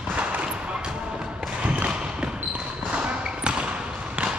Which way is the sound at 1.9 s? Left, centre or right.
Right.